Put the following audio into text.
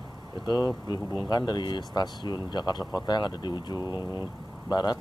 Itu dihubungkan dari stasiun Jakarta Kota yang ada di ujung barat.